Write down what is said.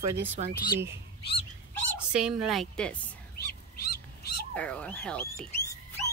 For this one to be same like this. They're all healthy.